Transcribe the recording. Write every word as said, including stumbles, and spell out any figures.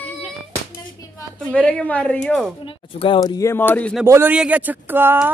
तो मेरे के मार रही हो? आ चुका है और ये मारी इसने, बॉल और ये क्या छक्का।